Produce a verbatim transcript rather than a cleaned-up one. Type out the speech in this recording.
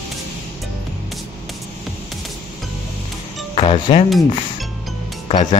Cousins. Cousins.